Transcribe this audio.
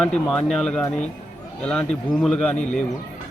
ఎలాంటి మాన్యాలు కానీ ఎలాంటి భూములు కానీ లేవు.